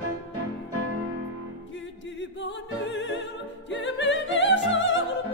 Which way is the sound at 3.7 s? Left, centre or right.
Left.